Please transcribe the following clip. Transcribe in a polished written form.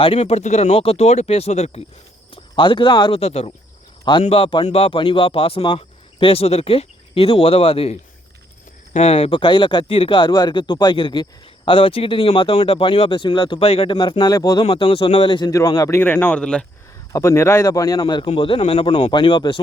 அடிமைப்படுத்துகிற நோக்கத்தோடு பேசுவதற்கு அதுக்கு தான் ஆர்வத்தை தரும். அன்பா, பண்பா, பணிவா, பாசமாக பேசுவதற்கு இது உதவாது. இப்போ கையில் கத்தி இருக்குது, அருவா இருக்குது, துப்பாக்கி இருக்குது. அதை வச்சுக்கிட்டு நீங்கள் மற்றவங்ககிட்ட பணிவாக பேசுவீங்களா? துப்பாக்கி கட்டி மிரட்டினாலே போதும், மற்றவங்க சொன்ன வேலையை செஞ்சுருவாங்க அப்படிங்கிற எண்ணம் வருதுல்ல. அப்போ நிராயுத பாணியாக நம்ம இருக்கும்போது நம்ம என்ன பண்ணுவோம்? பணிவாக பேசுவோம்.